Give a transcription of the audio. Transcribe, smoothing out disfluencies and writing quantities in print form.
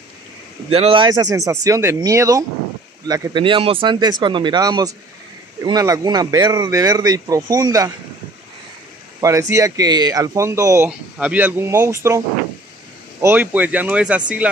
Ya no da esa sensación de miedo, la que teníamos antes cuando mirábamos una laguna verde, verde y profunda. Parecía que al fondo había algún monstruo. Hoy pues ya no es así.